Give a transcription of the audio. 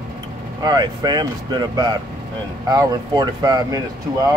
All right, fam, it's been about an hour and 45 minutes, 2 hours.